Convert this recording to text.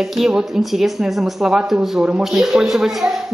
Такие вот интересные замысловатые узоры. Можно использовать.